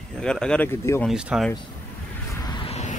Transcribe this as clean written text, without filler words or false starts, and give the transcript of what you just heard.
I got a good deal on these tires.